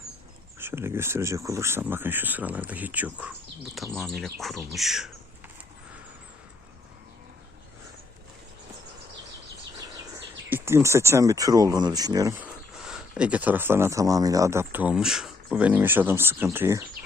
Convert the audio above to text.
Şöyle gösterecek olursam bakın şu sıralarda hiç yok. Bu tamamıyla kurumuş. İklim seçen bir tür olduğunu düşünüyorum. Ege taraflarına tamamıyla adapte olmuş. Bu benim yaşadığım sıkıntıyı.